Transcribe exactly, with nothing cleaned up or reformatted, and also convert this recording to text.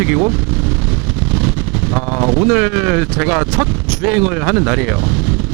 이고 아, 오늘 제가 첫 주행을 하는 날이에요.